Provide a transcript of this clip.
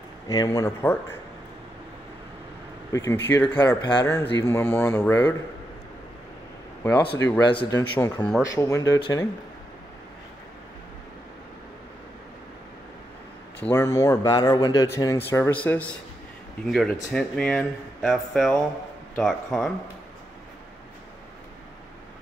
and Winter Park. We computer cut our patterns even when we're on the road. We also do residential and commercial window tinting. To learn more about our window tinting services, you can go to tintmanfl.com.